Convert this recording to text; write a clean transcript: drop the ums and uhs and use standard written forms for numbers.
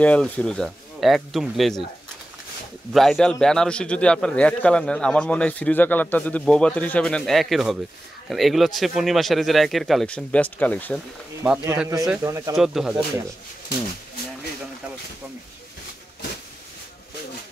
Real ফিরোজা, একদম glazy. Bridal Banarasi যদি আপনার রেড কালার নেন, আমার মনে হয় ফিরোজা কালারটা যদি বৌভাতের হিসাবে নেন একের হবে, কারণ এগুলো হচ্ছে পূর্ণিমা শাড়িজের একের collection, best collection. মাত্র থাকতেছে 14,000 টাকা।